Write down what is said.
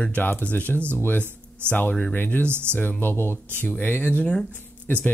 Job positions with salary ranges. So mobile QA engineer is paying